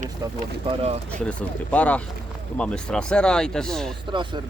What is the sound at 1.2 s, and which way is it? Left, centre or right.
Speech, centre.